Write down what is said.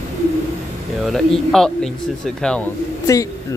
有了12044开往基。